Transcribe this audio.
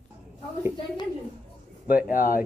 Thomas the Tank Engine. But